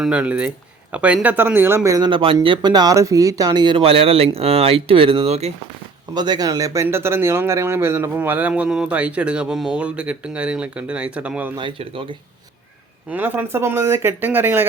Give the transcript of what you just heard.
ഉണ്ടല്ലേ. അപ്പോൾ എന്റെ അത്ര നീളം വരുന്നുണ്ട്. അപ്പോൾ 5.6 ഫീറ്റാണ് ഈ ഒരു വലയുടെ ഹൈറ്റ് വരുന്നത്. ഓക്കെ, അപ്പോൾ അതേക്കാണല്ലേ. അപ്പോൾ എന്റെ അത്ര നീളം കാര്യങ്ങളൊക്കെ വരുന്നുണ്ട്. അപ്പം വല നമുക്കൊന്ന് അയച്ചെടുക്കാം. അപ്പം മുകളിലോട്ട് കെട്ടും കാര്യങ്ങളൊക്കെ ഉണ്ട്. നൈസായിട്ട് നമുക്കതൊന്ന് അയച്ചെടുക്കാം. ഓക്കെ, അങ്ങനെ ഫ്രണ്ട്സ്, അപ്പോൾ നമ്മളത് കെട്ടും കാര്യങ്ങളൊക്കെ.